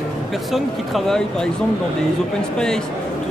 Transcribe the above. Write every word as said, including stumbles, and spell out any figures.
Personnes qui travaillent par exemple dans des open space, tout